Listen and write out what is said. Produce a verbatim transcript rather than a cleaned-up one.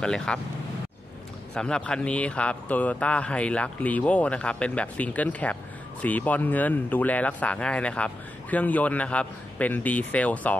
กันเลยครับ สำหรับคันนี้ครับ Toyota Hilux Revo นะครับ เป็นแบบ Single Cab สีบรอนซ์เงินดูแลรักษาง่ายนะครับ เครื่องยนต์นะครับ เป็นดีเซล